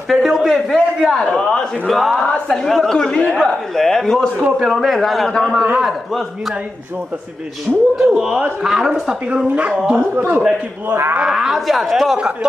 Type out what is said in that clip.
Perdeu o bebê, viado? Lógico. Nossa, língua com língua. Leve, leve. Enroscou pelo menos, a língua dá uma amarrada. Duas minas aí juntas, se beijando. Junto? Lógico. Caramba, você tá pegando mina duplo. Black Blue agora. Ah, viado, toca.